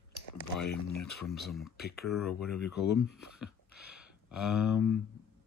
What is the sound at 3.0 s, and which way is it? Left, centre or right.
Speech, left.